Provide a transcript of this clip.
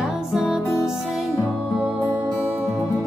Casa do Senhor.